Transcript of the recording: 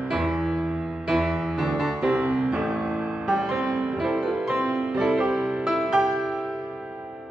(no speech)